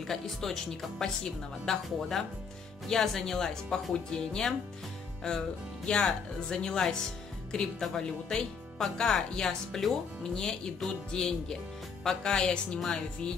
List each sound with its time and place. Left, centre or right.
0.0 s speech: centre